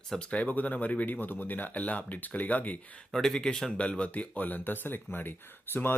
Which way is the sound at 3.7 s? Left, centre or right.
Left.